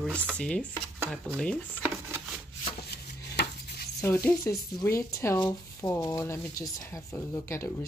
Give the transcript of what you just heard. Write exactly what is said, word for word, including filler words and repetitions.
Received, I believe. So this is retail for, let me just have a look at the